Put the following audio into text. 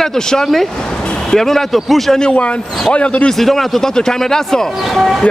Right to shove me. You have no right to push anyone. All you have to do is you don't have to talk to the camera, that's all.